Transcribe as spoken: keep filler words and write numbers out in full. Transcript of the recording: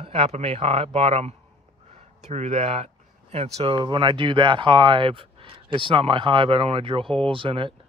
Apimaye hive bottom through that. And so when I do that hive, it's not my hive, I don't want to drill holes in it.